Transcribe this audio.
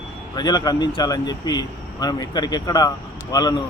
ప్రజలకు అందించాలని చెప్పి మనం ఎక్కడికెక్కడ వాళ్ళను.